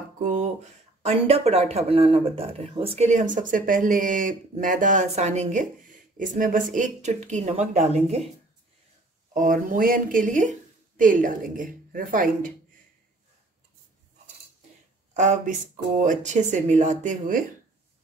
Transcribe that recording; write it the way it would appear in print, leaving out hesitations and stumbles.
आपको अंडा पराठा बनाना बता रहे हैं। उसके लिए हम सबसे पहले मैदा सानेंगे। इसमें बस एक चुटकी नमक डालेंगे और मोयन के लिए तेल डालेंगे रिफाइंड। अब इसको अच्छे से मिलाते हुए।